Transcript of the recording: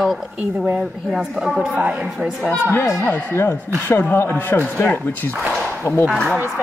Either way, he has put a good fight in for his first match. Yeah, he has. He has. He showed heart and he showed spirit, which is what more And for his